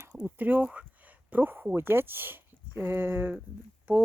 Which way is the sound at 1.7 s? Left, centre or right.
Right.